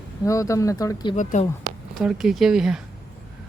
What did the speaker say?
જો તમને તડકી બતાવો, તડકી કેવી છે.